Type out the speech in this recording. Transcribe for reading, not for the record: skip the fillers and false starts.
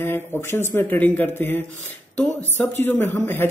हैं, ऑप्शंस में ट्रेडिंग करते हैं, तो सब चीजों में हम हेज।